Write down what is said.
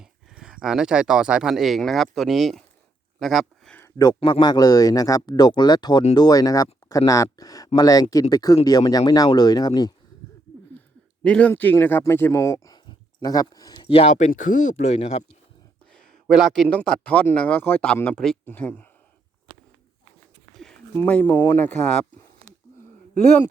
น้าชัยต่อสายพันธุ์เองนะครับ ตัวนี้ นะครับ ดกมากๆเลยนะครับ ดกและทนด้วยนะครับ ขนาดแมลงกินไปครึ่งเดียวมันยังไม่เน่าเลยนะครับ นี่เรื่องจริงนะครับ ไม่ใช่โม นะครับ ยาวเป็นคืบเลยนะครับ เวลากินต้องตัดท่อนนะครับค่อยตำน้ำพริกนะครับ ไม่โมนะครับ เรื่อง